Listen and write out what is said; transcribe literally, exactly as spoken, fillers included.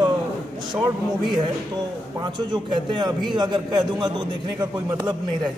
Short movie है तो पांचों जो कहते हैं, अभी अगर कह दूंगा तो देखने का कोई मतलब नहीं रह।